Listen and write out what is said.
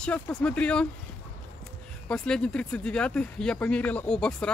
Сейчас посмотрела. Последний 39-й. Я померила оба сразу.